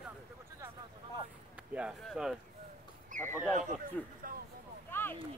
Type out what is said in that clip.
Yeah, sorry. I forgot it was two.